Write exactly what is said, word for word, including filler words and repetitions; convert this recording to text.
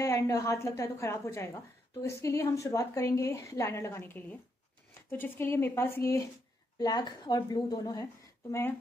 And हाथ लगता है तो ख़राब हो जाएगा। तो इसके लिए हम शुरुआत करेंगे लाइनर लगाने के लिए। तो जिसके लिए मेरे पास ये ब्लैक और ब्लू दोनों है, तो मैं।